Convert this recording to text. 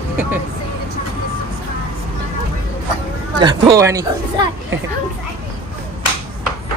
Gapo ni?